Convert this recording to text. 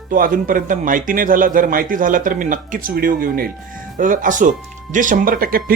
तो अजूनपर्यंत माहिती नाही झाला. जर माहिती झाला तर मी नक्कीच व्हिडिओ घेऊन येईल. तर असो, जे 100% फिक्स.